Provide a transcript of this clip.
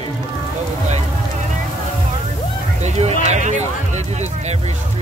But with like, they do this every street.